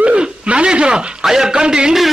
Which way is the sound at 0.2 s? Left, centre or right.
Right.